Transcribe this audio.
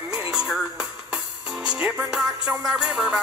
Miniskirt, skipping rocks on the river.